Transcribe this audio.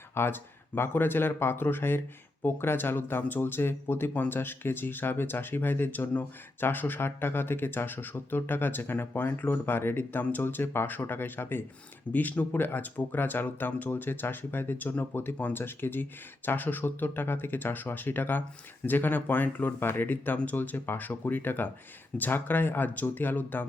আজ বাঁকুড়া জেলার পাত্রসায়ের পোখরাজ আলুর দাম চলছে প্রতি 50 কেজি হিসাবে চাষি ভাইদের জন্য 460 টাকা থেকে 470 টাকা, যেখানে পয়েন্ট লোড বা রেডির দাম চলছে 500 টাকা হিসাবে। বিষ্ণুপুরে আজ পোখরাজ আলুর দাম চলছে চাষি ভাইদের জন্য প্রতি 50 কেজি 470 টাকা থেকে 480 টাকা, যেখানে পয়েন্ট লোড বা রেডির দাম চলছে 520 টাকা। ঝাঁকড়ায় আজ জ্যোতি আলুর দাম।